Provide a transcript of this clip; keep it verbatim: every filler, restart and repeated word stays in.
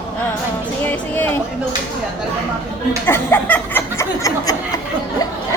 Oo, sige, sige. Pag inubos niya, talaga mapipili.